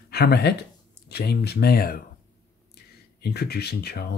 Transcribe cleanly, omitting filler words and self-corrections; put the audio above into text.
Hammerhead, James Mayo. Introducing Charles.